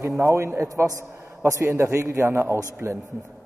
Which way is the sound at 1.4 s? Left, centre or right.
Right.